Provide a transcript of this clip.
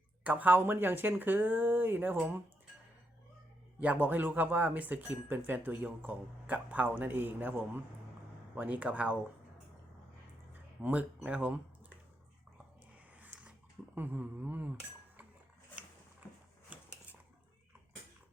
กะเพราเหมือนอย่างเช่นเคยนะผม อยากบอกให้รู้ครับว่ามิสเตอร์คิมเป็นแฟนตัวยงของกะเพรานั่นเองนะผม วันนี้กะเพรา หมึกนะครับผม อื้อหือ